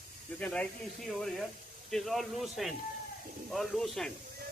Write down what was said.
You can rightly see over here, it is all loose sand, all loose sand.